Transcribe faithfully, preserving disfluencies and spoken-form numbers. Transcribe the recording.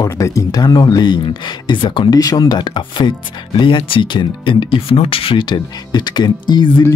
or the internal laying, is a condition that affects layer chicken, and if not treated, it can easily